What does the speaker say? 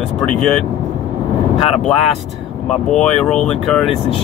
It's pretty good. Had a blast with my boy Roland Curtis and.